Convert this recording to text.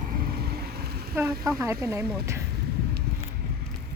เออเขาหายไปไหนหมด